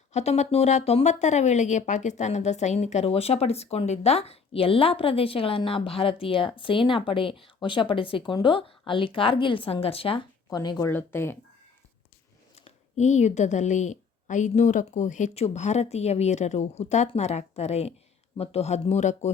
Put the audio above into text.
1990ರ ವೇಳೆಗೆ ಪಾಕಿಸ್ತಾನದ ಸೈನಿಕರು ವಶಪಡಿಸಿಕೊಂಡಿದ್ದ ಎಲ್ಲ ಪ್ರದೇಶಗಳನ್ನು ಭಾರತೀಯ ಸೇನಾಪಡೆ ವಶಪಡಿಸಿಕೊಂಡು ಅಲ್ಲಿ ಕಾರ್ಗಿಲ್ ಸಂಘರ್ಷ ಕೊನೆಗೊಳ್ಳುತ್ತೆ. ಈ ಯುದ್ಧದಲ್ಲಿ 500ಕ್ಕೂ ಹೆಚ್ಚು ಭಾರತೀಯ ವೀರರು ಹುತಾತ್ಮರಾಗ್ತಾರೆ ಮತ್ತು 13ಕ್ಕೂ.